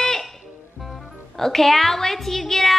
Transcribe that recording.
Okay, I'll wait till you get